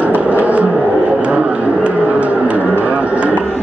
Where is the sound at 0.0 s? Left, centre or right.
Right.